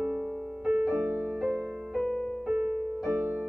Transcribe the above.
(no speech)